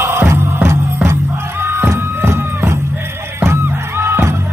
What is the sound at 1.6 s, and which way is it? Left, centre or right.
Music, right.